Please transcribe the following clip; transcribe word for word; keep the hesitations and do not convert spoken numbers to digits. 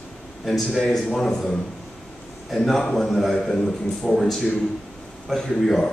And today is one of them, and not one that I've been looking forward to, but here we are.